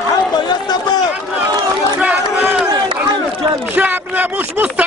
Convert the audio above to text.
شعبنا مش مستعد.